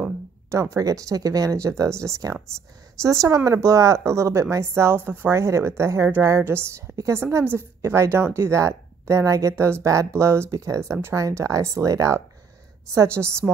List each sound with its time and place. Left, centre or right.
0.5 s a woman's voice: right